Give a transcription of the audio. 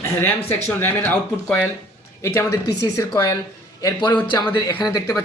RAM section, র্যামের output coil, এটা আমাদের পিসিএস এর কয়েল। এরপরে হচ্ছে আমাদের এখানে দেখতে পাচ্ছেন।